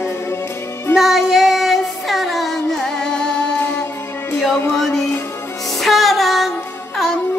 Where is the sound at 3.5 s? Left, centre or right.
Left.